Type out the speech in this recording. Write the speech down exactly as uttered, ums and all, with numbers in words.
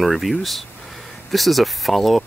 Reviews. This is a follow-up.